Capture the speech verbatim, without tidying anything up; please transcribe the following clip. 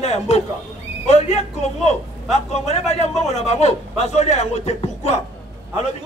Ya mboka. Au lieu Congo, Bacongolais balia mbongo na bango, bazolia yango te. Pourquoi? Alobi.